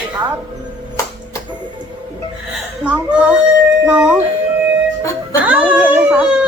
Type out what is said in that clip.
ครับ น้องคะ น้อง น้องโอเคไหมคะ